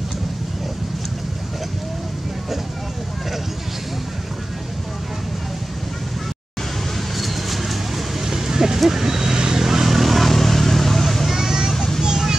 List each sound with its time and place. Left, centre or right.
7.2 s vehicle: centre
8.3 s vehicle: centre
11.3 s vehicle: centre